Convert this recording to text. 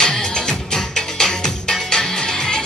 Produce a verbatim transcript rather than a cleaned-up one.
(no speech)